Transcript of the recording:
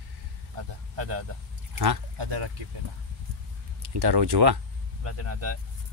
هذا هذا هذا. ها؟ هذا ركب هنا. انت روجوا؟ بعدين هذا.